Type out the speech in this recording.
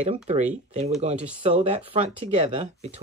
Item 3. Then we're going to sew that front together between.